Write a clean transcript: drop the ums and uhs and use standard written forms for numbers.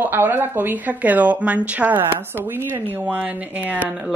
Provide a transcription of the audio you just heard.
Ahora la cobija quedó manchada, so we need a new one. And